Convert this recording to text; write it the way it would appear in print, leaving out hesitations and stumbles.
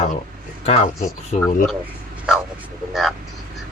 960 960 เนี่ย